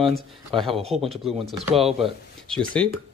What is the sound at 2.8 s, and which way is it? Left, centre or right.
Speech, centre.